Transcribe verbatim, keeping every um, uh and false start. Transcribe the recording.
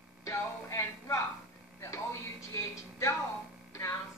Dough and rough. The O U G H dough now.